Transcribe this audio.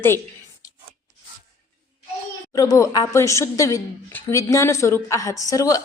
प्रभो, आपण शुद्ध विज्ञानस्वरूप आहात. सर्व.